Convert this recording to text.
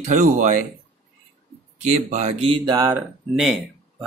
થયું હોય કે ભાગીદારને.